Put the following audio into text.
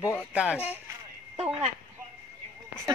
Taas. Tunga.